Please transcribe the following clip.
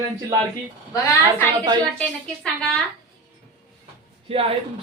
सगळ्यांची लाडकी. बघा, साडी कशी वाटते नक्कीच सांगा. ही आहे तुमची.